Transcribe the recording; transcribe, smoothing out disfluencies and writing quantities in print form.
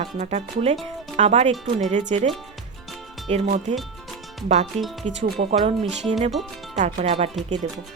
ঢাকনাটা খুলে আবার একটু নেড়ে চেড়ে এর মধ্যে বাকি কিছু উপকরণ মিশিয়ে নেব, তারপরে আবার ঢেকে দেব।